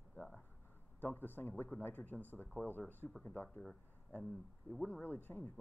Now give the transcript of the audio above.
dunk this thing in liquid nitrogen so the coils are a superconductor, and it wouldn't really change.